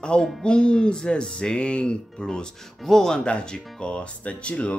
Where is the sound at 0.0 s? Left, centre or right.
Left.